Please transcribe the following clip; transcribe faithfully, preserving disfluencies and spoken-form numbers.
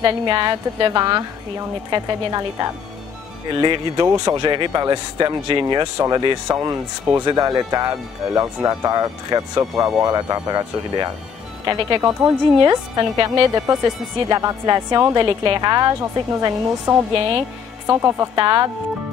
La lumière, tout le vent, puis on est très, très bien dans l'étable. Les rideaux sont gérés par le système Genius. On a des sondes disposées dans l'étable. L'ordinateur traite ça pour avoir la température idéale. Avec le contrôle Genius, ça nous permet de ne pas se soucier de la ventilation, de l'éclairage. On sait que nos animaux sont bien, qu'ils sont confortables.